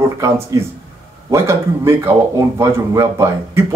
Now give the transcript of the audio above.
What cans is. Why can't we make our own version whereby people